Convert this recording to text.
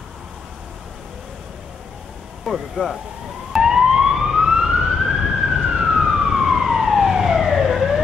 Может, да.